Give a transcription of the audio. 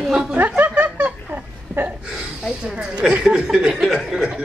Compliment to her. To her.